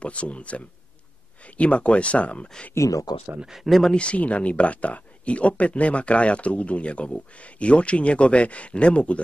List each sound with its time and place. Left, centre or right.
0.0 s speech: left
3.6 s speech: centre
3.9 s speech: left